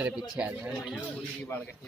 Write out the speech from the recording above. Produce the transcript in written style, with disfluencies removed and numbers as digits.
पीछे आ जाए।